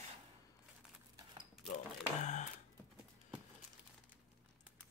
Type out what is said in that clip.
Bellamy.